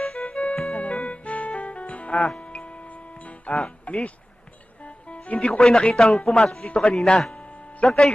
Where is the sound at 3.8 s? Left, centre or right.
Left.